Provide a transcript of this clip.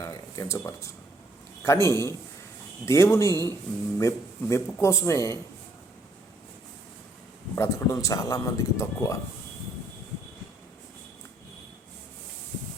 కించపరచరు. కానీ దేవుని మెప్పు కోసమే బ్రతకడం చాలామందికి తక్కువ.